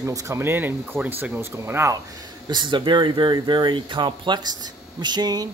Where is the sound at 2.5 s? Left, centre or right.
Right.